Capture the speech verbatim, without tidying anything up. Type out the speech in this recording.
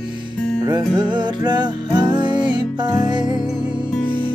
ระเหิดระหายไป